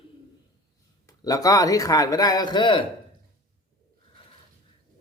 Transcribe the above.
แล้วก็ที่ขาดไม่ได้ก็คือ